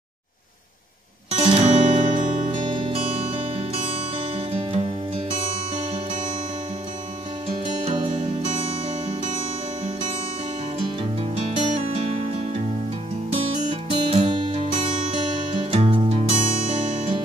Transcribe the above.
(no speech)